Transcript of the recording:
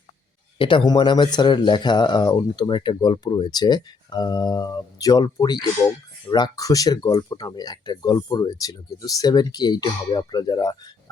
এটা হুমায়ূন আহমেদ স্যারের লেখা অন্যতম একটা গল্প রয়েছে, জলপরী এবং রাক্ষসের গল্প নামে একটা গল্প রয়েছিল, কিন্তু 7 কি 8-এ হবে। আপনারা যারা